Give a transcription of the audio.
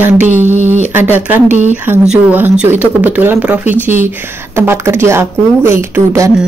Yang diadakan di Hangzhou. Hangzhou itu kebetulan provinsi tempat kerja aku kayak gitu, dan